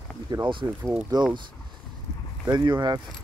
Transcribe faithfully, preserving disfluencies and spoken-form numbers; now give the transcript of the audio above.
You can also involve those. Then you have.